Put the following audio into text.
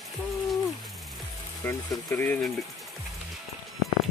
Friends, ഒരു ചെറിയ ഞണ്ട്.